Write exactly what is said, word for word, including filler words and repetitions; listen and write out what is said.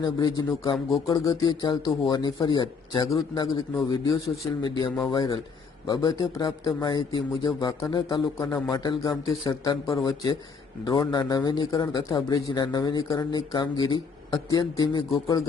બ્રિજનું કામ ગોકળ ગતિએ ચાલતું હોવાની ફરિયાદ, જાગૃત નાગરિકનો વિડીયો સોશિયલ મીડિયામાં વાયરલ. બાબતે પ્રાપ્ત માહિતી મુજબ, વાંકાનેર તાલુકાના માટેલ ગામથી સરતાનપર વચ્ચે રોડના નવીનીકરણ તથા બ્રિજના નવીનીકરણની કામગીરી અત્યંત ધીમી ગોકળ.